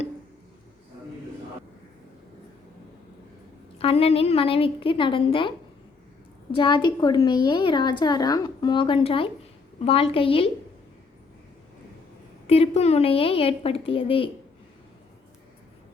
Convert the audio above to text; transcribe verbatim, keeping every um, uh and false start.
அண்ணனின் மனைவிக்கு நடந்த ஜாதிக் கொடுமையே ராஜா ராம் மோகன்ராய் வாழ்க்கையில் திருப்புமுனையை ஏற்படுத்தியது.